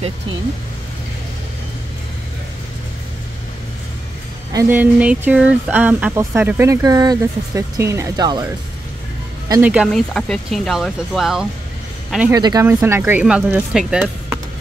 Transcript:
15. And then Nature's apple cider vinegar, this is $15. And the gummies are $15 as well. And I hear the gummies are not great, you might as well just take this.